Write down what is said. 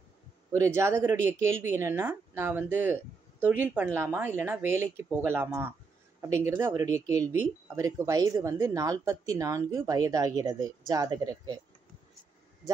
ஒரு ஜாதகருடைய கேள்வி என்னென்னா, நான் தொழில் பண்ணலாமா இல்லைனா வேலைக்கு போகலாமா அப்படிங்கிறது அவருடைய கேள்வி. அவருக்கு வயது 44 வயதாகிறது ஜாதகருக்கு.